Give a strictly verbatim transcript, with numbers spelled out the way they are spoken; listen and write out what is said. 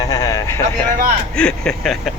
เรามีอะไรบ้าง